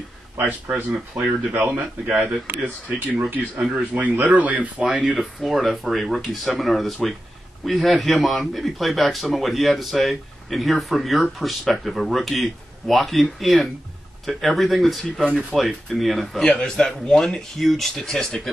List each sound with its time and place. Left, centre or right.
0.7 s speech: right
4.7 s speech: centre
16.5 s speech: centre